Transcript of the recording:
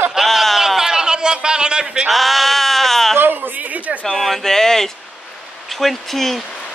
I'm number one fan. I'm number one fan on everything. Come on, the age. 20.